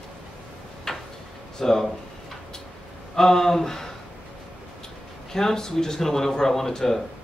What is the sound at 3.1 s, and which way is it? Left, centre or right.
Speech, centre.